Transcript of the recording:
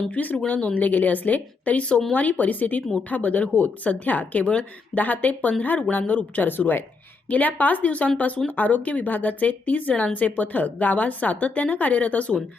25 रुग्ण नोंदले गेले असले तरी सोमवारी परिस्थितीत मोठा बदल होत सध्या केवळ 10 ते 15 रुग्णांवर उपचार सुरू आहेत. गेल्या 5 दिवसांपासून आरोग्य विभागाचे 30 जणांचे पथक गावात सातत्यानं कार्यरत असून.